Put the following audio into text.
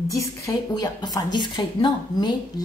Discret, oui, enfin discret, non, mais.